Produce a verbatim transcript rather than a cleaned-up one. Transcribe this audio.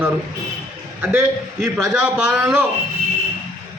అంటే ఈ ప్రజాపాలనలో.